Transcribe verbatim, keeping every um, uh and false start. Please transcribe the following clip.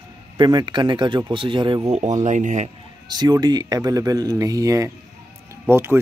Payment करने का जो प्रोसीजर है वो ऑनलाइन है, सी O D available नहीं है। बहुत कोई।